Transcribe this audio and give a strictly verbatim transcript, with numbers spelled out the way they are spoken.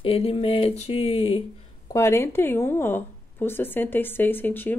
Ele mede quarenta e um, ó, por sessenta e seis centímetros.